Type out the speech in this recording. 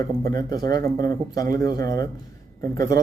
कंपन्या आहेत, त्या सगळ्या कंपन्यांना खूप चांगले दिवस येणार आहेत, कारण कचरा.